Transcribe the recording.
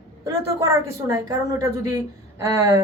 তাহলে তো করার কিছু নাই, কারণ ওটা যদি